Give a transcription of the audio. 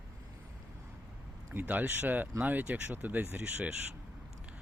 І далі, навіть якщо ти десь грішиш,